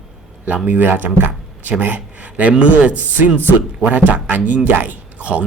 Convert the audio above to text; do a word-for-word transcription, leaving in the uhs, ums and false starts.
เรามีเวลาจำกัดใช่ไหมและเมื่อสิ้นสุดวัฏจักรอันยิ่งใหญ่ของ